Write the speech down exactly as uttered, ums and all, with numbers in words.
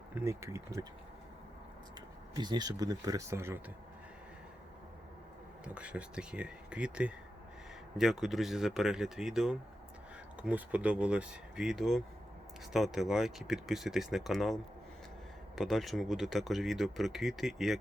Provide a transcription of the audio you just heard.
Не квітнуть. Пізніше будемо пересаджувати. Так, щось такі квіти. Дякую, друзі, за перегляд відео. Кому сподобалось відео, ставте лайки, підписуйтесь на канал. В подальшому буду також відео про квіти і як.